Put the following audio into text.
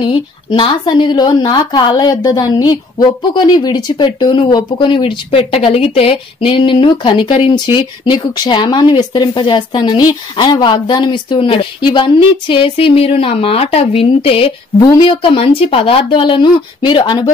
నా సన్నిధిలో నా కాళ్ళ యొద్ద దాన్ని ఒప్పుకొని విడిచిపెట్టు. నువ్వు ఒప్పుకొని విడిచిపెట్టగలిగితే నేను నిన్ను కనికరించి నీకు క్షేమాన్ని విస్తరింపజేస్తానని ఆయన వాగ్దానం ఇస్తూ ఉన్నాడు. ఇవన్నీ చేసి మీరు నా మాట వింటే భూమి యొక్క మంచి పదార్థాలను మీరు